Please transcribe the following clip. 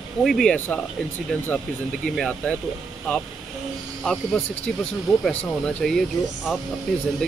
कोई भी ऐसा इंसिडेंस आपकी ज़िंदगी में आता है तो आपके पास 60% वो पैसा होना चाहिए जो आप अपनी ज़िंदगी।